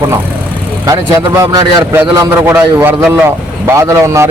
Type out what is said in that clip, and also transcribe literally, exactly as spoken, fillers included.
కానీ చంద్రబాబు నాయుడు గారు ప్రజలందరూ కూడా ఈ వరదల్లో బాధలో ఉన్నారు.